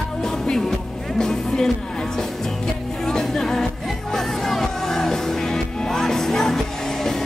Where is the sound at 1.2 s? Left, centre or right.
Centre.